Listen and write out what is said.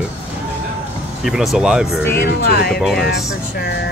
Keeping us alive here, dude, to hit the bonus. Yeah, for sure.